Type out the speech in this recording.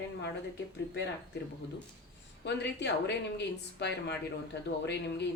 ಮಾಡೋದಕ್ಕೆ ಪ್ರಿಪೇರ್ ಆಗ್ತಿರಬಹುದು. ಒಂದು ರೀತಿ ಅವರೇ ನಿಮಗೆ ಇನ್ಸ್ಪೈರ್ ಮಾಡಿರುವಂಥದ್ದು, ಅವರೇ ನಿಮಗೆ.